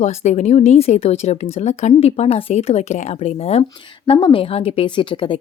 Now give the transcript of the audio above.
வாசுதேவனையும் நீ சேர்த்து வச்சிரு அப்படின்னு சொன்னா, கண்டிப்பா நான் சேர்த்து வைக்கிறேன் அப்படின்னு நம்ம மேகா அங்கே பேசிட்டு இருக்கதை.